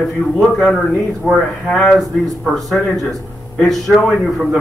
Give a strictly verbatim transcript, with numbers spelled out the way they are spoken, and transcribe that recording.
If you look underneath where it has these percentages, it's showing you from the